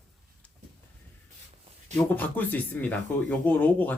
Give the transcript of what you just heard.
요거 바꿀 수 있습니다. 요거 로고.